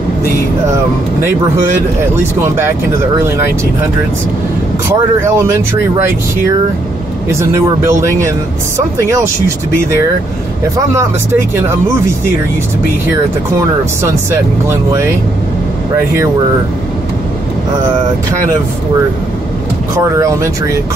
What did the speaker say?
The neighborhood, at least going back into the early 1900s. Carter Elementary right here is a newer building, and something else used to be there. If I'm not mistaken, a movie theater used to be here at the corner of Sunset and Glenway, right here where kind of where Carter Elementary.